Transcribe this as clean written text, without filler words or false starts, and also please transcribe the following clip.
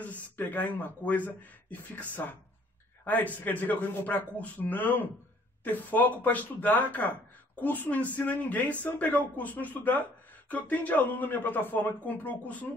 Pegar em uma coisa e fixar. Ah, Ed, você quer dizer que eu quero comprar curso? Não. Ter foco para estudar, cara. Curso não ensina ninguém. Se você não pegar o curso e não estudar, que eu tenho de aluno na minha plataforma que comprou o curso, não